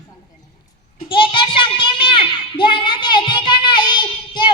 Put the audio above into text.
ते तर सांगते म्या, ध्यानात येते का नाही? ते.